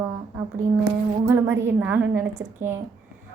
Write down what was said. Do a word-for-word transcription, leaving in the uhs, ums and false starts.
அப்படின்னு உங்களை மாதிரியே நானும் நினச்சிருக்கேன்.